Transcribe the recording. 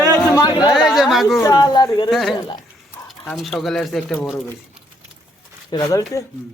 এই যে মাগুর। আমি সকালে আসছি, একটা বড় পাইছি। রাজা।